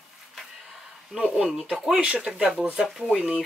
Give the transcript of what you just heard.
Но он не такой еще тогда был запойный.